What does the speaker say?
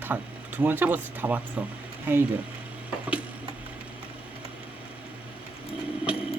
두 번째 보스 다 봤어. 헤이드.